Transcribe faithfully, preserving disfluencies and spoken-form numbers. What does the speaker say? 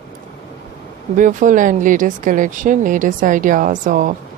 Beautiful and latest collection, latest ideas of